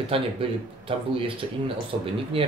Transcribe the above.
Pytanie, tam były jeszcze inne osoby. Nikt nie.